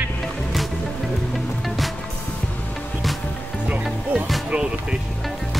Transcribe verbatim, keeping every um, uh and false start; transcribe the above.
Control rotation.